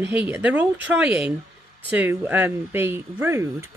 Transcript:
Here, they're all trying to be rude.